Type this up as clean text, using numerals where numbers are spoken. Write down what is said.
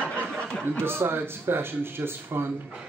And besides, fashion's just fun.